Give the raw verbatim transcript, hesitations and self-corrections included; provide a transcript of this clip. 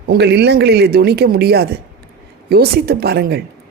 உங்கள் இல்லங்களிலே தொனிக்க முடியாது. யோசித்து பாருங்கள்.